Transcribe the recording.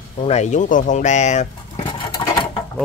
Con này giống con Honda.